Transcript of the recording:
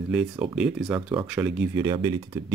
The latest update is to actually give you the ability to